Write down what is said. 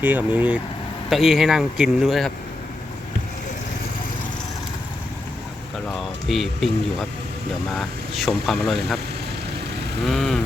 พี่เขามีเก้าอี้ให้นั่งกินด้วยครับ ก็รอพี่ปิ้งอยู่ครับ เดี๋ยวมาชมความอร่อยกันครับ